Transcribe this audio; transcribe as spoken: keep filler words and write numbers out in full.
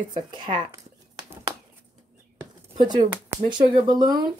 It's a cap. Put your, make sure your balloon